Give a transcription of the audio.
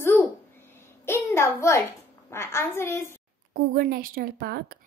Zoo in the world? My answer is Kruger National Park.